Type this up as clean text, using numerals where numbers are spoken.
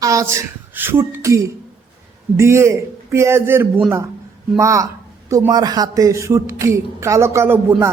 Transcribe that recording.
আজ শুটকি দিয়ে পেঁয়াজের বোনা। মা, তোমার হাতে শুটকি কালো কালো বোনা।